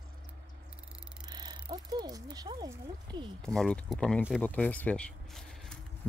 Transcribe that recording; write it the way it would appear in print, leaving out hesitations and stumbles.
O ty, nie szalej, malutki. Pomalutku, pamiętaj, bo to jest, wiesz,